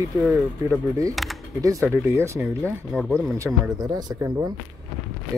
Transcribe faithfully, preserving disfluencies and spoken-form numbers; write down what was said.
P W D it is thirty two years. ನೀವು ಇಲ್ಲೇ ನೋಡ್ಬೋದು, ಮೆನ್ಷನ್ ಮಾಡಿದ್ದಾರೆ. Second one.